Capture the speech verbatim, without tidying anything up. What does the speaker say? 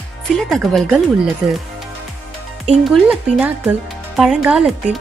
சில தகவல்கள் உள்ளது. இங்குள்ள பினாக்கிள் பழங்காலத்தில்.